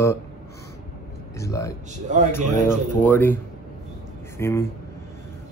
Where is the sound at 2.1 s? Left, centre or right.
Right.